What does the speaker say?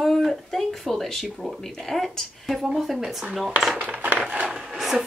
Thankful that she brought me that. I have one more thing that's not Sephora.